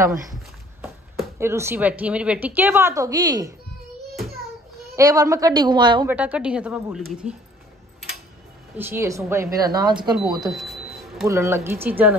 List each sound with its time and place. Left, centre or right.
1.4 s a woman's voice: centre
4.9 s a woman's voice: centre
6.0 s a woman's voice: centre
8.7 s a woman's voice: centre
10.1 s cash register: centre
11.2 s a woman's voice: centre